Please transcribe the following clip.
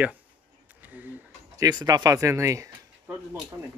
O que você tá fazendo aí? Tô desmontando aqui.